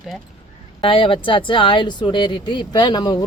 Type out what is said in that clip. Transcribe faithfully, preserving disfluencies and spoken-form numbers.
இப்போ காய வச்சாச்சு, ஆயில் சூடேறிட்டு இப்போ நம்ம.